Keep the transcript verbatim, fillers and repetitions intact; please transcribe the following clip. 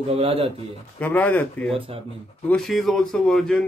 घबरा जाती है। घबरा जाती है। What's happening? Because she is also virgin.